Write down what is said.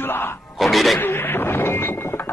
Con đi đây.